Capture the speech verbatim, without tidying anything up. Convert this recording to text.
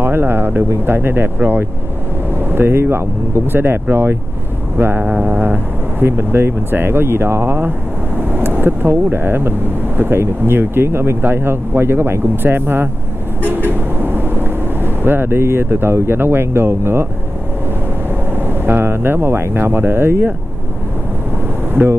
Nói là đường miền Tây này đẹp rồi thì hy vọng cũng sẽ đẹp rồi, và khi mình đi mình sẽ có gì đó thích thú để mình thực hiện được nhiều chuyến ở miền Tây hơn, quay cho các bạn cùng xem ha. Với là đi từ từ cho nó quen đường nữa. À, nếu mà bạn nào mà để ý á, đường.